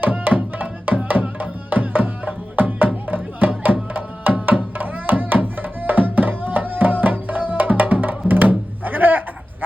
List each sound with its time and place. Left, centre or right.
0.0 s music: right